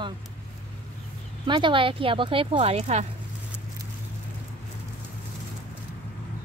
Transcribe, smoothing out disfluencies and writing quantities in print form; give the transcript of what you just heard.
มาจากไว้เทียบ่เคยพ้อเลยค่ะ